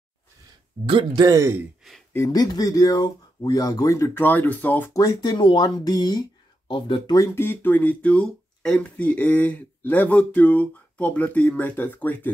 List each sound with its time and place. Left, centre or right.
0.8 s speech: right
1.4 s speech: right
2.3 s speech: left
4.1 s speech: left
4.9 s speech: left
5.8 s speech: left
6.7 s speech: left
7.3 s speech: left